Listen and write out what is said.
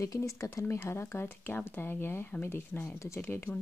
लेकिन इस कथन में हरा का अर्थ क्या बताया गया है हमें देखना है। तो चलिए ढूंढ।